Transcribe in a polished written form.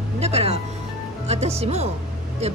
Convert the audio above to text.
だから私もやっ